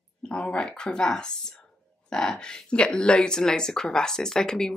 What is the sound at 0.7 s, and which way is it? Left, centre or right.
Speech, centre.